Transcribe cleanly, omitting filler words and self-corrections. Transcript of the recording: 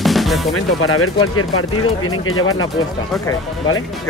Les comento, para ver cualquier partido tienen que llevar la puesta. Ok. ¿Vale?